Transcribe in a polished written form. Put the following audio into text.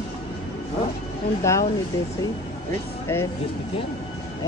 Hã? Um Downy desse aí. Esse? É. Desse pequeno?